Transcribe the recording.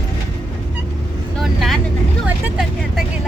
ನೋಡಿ, ನನಗೆ ಒತ್ತ ತಂದೆ. ಅತ್ತಂಗಿಲ್ಲ.